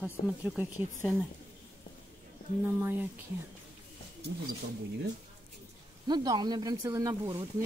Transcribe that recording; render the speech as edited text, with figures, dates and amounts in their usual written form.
Посмотрю, какие цены на маяке. Ну, это пробойник, да? Ну да, у меня прям целый набор. Вот мне.